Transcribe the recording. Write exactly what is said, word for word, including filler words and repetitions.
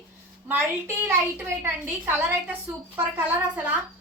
Multi light weight అండి. Colour అయితే super colour అసలు.